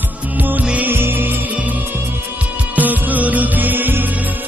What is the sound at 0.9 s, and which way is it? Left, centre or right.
Music, right.